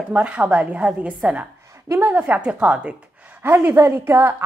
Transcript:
مرحبا لهذه السنة، لماذا في اعتقادك؟ هل لذلك؟